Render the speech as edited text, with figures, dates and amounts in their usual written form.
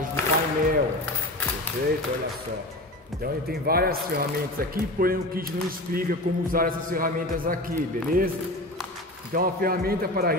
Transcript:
Do painel, perfeito? Olha só. Então ele tem várias ferramentas aqui, porém o kit não explica como usar essas ferramentas aqui, beleza? Então a ferramenta para